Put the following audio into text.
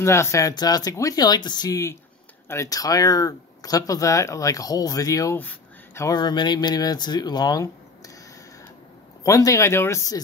Isn't that fantastic? Wouldn't you like to see an entire clip of that, like a whole video, however many, many minutes long? One thing I noticed is